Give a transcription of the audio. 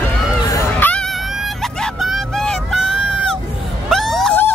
Look at my people!